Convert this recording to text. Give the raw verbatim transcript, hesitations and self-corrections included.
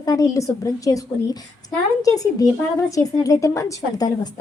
కానీ ఇల్లు శుభ్రం చేసుకుని స్నానం చేసి దీపారాధన చేసినట్లయితే మంచి ఫలితాలు వస్తాయి.